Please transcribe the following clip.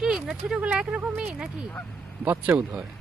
কি না ছোটগুলো একরকমই নাকি? বাচ্চা বোধ হয়।